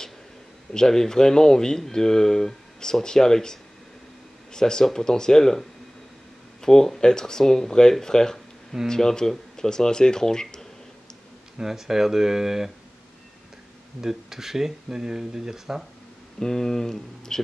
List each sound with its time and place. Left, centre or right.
0.7 s speech: centre
11.5 s speech: centre
14.0 s speech: centre
16.3 s speech: centre